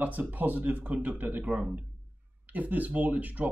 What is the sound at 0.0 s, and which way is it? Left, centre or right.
Speech, right.